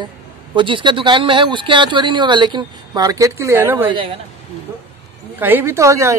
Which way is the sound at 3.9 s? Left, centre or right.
Right.